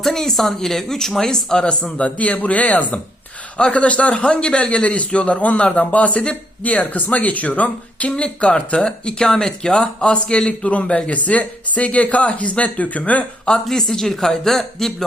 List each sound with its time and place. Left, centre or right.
0.0 s speech: centre
1.8 s a man's voice: left
4.2 s a man's voice: left
8.8 s speech: centre
11.1 s a man's voice: left
13.7 s speech: centre